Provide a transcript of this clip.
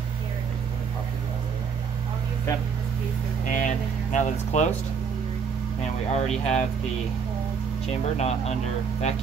Okay. And now that it's closed, and we already have the chamber not under vacuum.